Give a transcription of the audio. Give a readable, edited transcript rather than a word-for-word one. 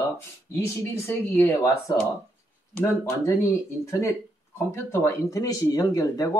21세기에 와서는 완전히 인터넷, 컴퓨터와 인터넷이 연결되고.